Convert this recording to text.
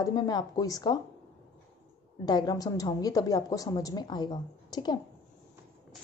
बाद में मैं आपको इसका डायग्राम समझाऊंगी, तभी आपको समझ में आएगा, ठीक है।